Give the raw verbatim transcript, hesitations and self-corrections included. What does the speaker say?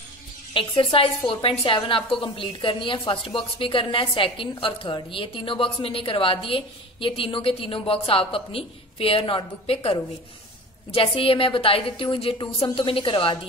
Exercise four point seven आपको complete करनी है। फर्स्ट बॉक्स भी करना है, सेकंड और थर्ड। ये तीनों बॉक्स मैंने करवा दिए। ये तीनों के तीनों बॉक्स आप अपनी फेयर नोटबुक पे करोगे। जैसे ये मैं बता ही देती हूँ, ये टू सम तो मैंने करवा दी।